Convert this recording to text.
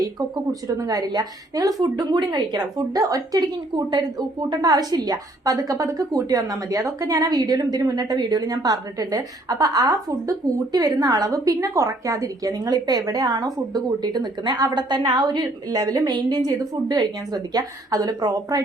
ഷേക്കൊക്കെ കുടിച്ചിട്ടൊന്നും കാര്യമില്ല. നിങ്ങൾ ഫുഡും കൂടി കഴിക്കണം. ഫുഡ് ഒറ്റയടിക്ക് കൂട്ടേണ്ട ആവശ്യമില്ല, പതുക്കെ പതുക്കെ കൂട്ടി വന്നാൽ മതി. അതൊക്കെ ഞാൻ ആ വീഡിയോയിലും ഇതിന് മുന്നത്തെ വീഡിയോയിലും ഞാൻ പറഞ്ഞിട്ടുണ്ട്. അപ്പൊ ആ ഫുഡ് കൂട്ടി വരുന്ന അളവ് പിന്നെ കുറയ്ക്കാതിരിക്കുക. നിങ്ങളിപ്പോൾ എവിടെയാണോ ഫുഡ് കൂട്ടിയിട്ട് നിൽക്കുന്നത് അവിടെ തന്നെ ആ ഒരു ലെവൽ മെയിൻറ്റെയിൻ ചെയ്ത് ഫുഡ് കഴിക്കാൻ ശ്രദ്ധിക്കുക. അതുപോലെ പ്രോപ്പറായിട്ട്.